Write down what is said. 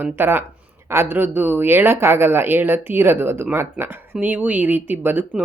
ಒಂಥರ ಅದ್ರದ್ದು ಹೇಳೋಕ್ಕಾಗಲ್ಲ, ಹೇಳ ತೀರದು ಅದು ಮಾತನ್ನ. ನೀವು ಈ ರೀತಿ ಬದುಕು.